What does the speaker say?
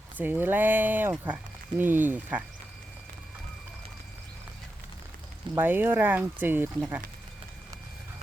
เจอแล้วค่ะ นี่ค่ะ ใบรางจืดนะคะ